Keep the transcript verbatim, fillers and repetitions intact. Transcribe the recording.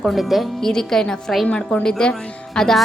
ಮಾಡ್ಕೊಂಡಿದ್ದೆ, ಹೀರಿಕಾಯಿನ ಫ್ರೈ ಮಾಡ್ಕೊಂಡಿದ್ದೆ. ಅದಾದ.